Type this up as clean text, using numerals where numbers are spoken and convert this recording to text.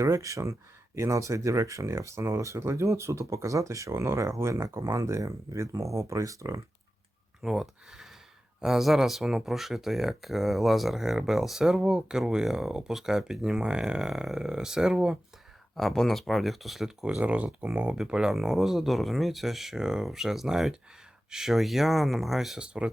Direction. І на цей direction я встановлю світлодіод, суто показати, що воно реагує на команди від мого пристрою. От. А зараз воно прошито як лазер GRBL серво, керує, опускає, піднімає серво. Або насправді, хто слідкує за розвитком мого біполярного розладу, розуміється, що вже знають, що я намагаюся створити.